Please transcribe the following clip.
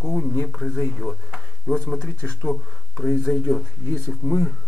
Не произойдет. И вот смотрите, что произойдет, если мы